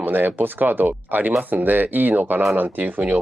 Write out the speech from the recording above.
もね、EPOS カードありますんで、いいのかななんていうふうに。